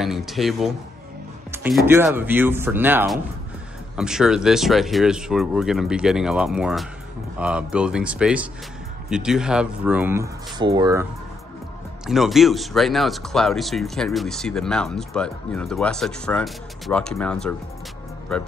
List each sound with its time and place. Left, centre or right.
0.0 s speech: centre
12.1 s speech: centre